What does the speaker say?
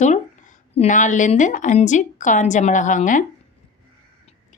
4லேருந்து 5 காஞ்ச மிளகாங்க.